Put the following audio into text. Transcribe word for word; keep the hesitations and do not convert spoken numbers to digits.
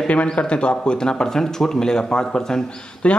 Payment करते हैं तो आपको इतना परसेंट छूट मिलेगा, पाँच परसेंट। तो यहाँ।